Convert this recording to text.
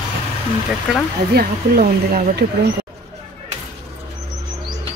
ఇంకెక్కడ? అది ఆకుల్లో ఉంది కాబట్టి ఇప్పుడు.